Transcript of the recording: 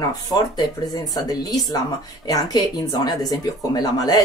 Una forte presenza dell'Islam e anche in zone ad esempio come la Malesia.